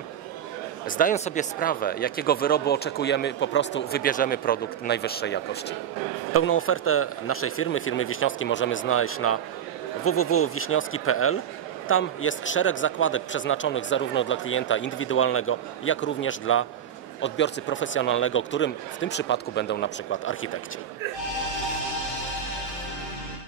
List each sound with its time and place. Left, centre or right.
0.8 s a man's voice: left